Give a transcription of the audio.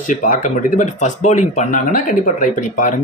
பார்க்க முடியுது. But first bowling பண்ணாங்கன்னா கண்டிப்பாக ட்ரை பண்ணி பாருங்க.